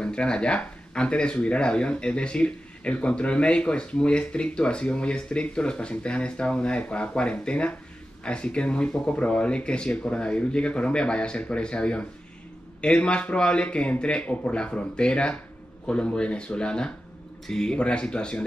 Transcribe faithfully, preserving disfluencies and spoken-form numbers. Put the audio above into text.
Encuentran allá antes de subir al avión, es decir, el control médico es muy estricto, ha sido muy estricto, los pacientes han estado en una adecuada cuarentena, así que es muy poco probable que si el coronavirus llegue a Colombia vaya a ser por ese avión. Es más probable que entre o por la frontera colombo-venezolana, Sí. por la situación.